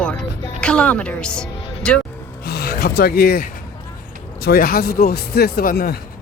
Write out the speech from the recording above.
Kilometers. 갑자기 저희 하수도 스트레스 받는.